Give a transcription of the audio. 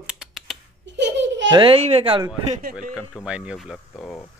ହେଇ ବେ କାଳୁ। Welcome to my new vlog. ତ।